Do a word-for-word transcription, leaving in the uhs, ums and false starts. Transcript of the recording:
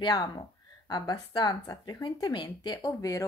Abbastanza frequentemente, ovvero.